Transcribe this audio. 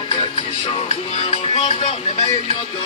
Ohan ọdọ, mẹ ma he miẹn ọdọ.